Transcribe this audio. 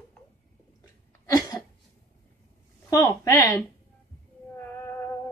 Ho, fan.